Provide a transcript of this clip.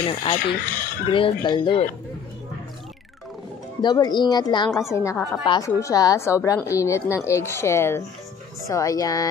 Ng ating grilled balut. Double ingat lang kasi nakakapaso siya. Sobrang init ng eggshell. So, ayan.